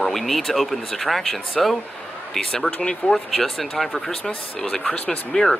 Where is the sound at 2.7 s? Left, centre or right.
Left.